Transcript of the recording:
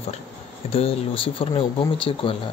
ഇത് ലൂസിഫറിനെ ഉപമിച്ചേക്കുമല്ല.